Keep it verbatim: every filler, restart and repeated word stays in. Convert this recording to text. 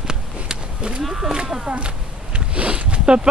¿Dónde están de papá? Papá.